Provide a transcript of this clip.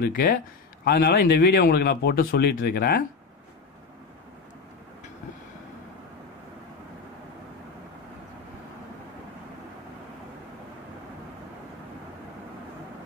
இருக்குது. அதனால் இந்த வீடியோ உங்களுக்கு நான் போட்டு சொல்லிகிட்டு இருக்கிறேன்.